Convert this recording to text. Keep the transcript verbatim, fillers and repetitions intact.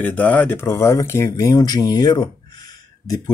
É provável que venha um dinheiro de